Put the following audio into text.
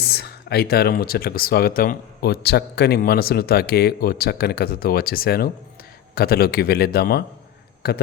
ఐతారం ముచ్చట్లకు స్వాగతం. ఓ చక్కని మనసును తాకే ఓ చక్కని కథతో వచ్చేసాను. కథలోకి వెళ్ళేద్దామా? కథ.